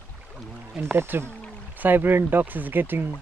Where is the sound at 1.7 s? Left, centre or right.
Right.